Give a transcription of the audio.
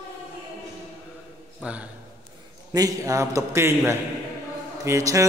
បាទនេះបន្ទប់គេងបាទទ្វារឈើ។